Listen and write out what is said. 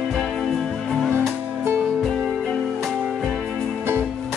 (no speech)